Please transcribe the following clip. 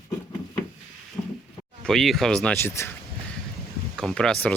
Поїхав, значить, компресор.